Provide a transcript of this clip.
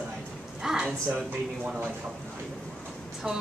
I do. Yeah. And so it made me want to like help him out even more. Totally.